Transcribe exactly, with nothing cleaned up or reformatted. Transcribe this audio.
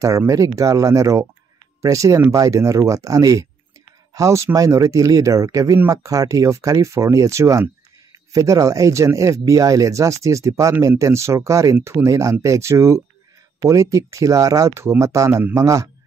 Merrick Garland erawh President Biden a ruat a ni. House Minority Leader Kevin McCarthy of California chuan Federal Agent F B I leh Justice Department ten sorkarin thunein an pek chu politic thila ral thuam atan an hmang a.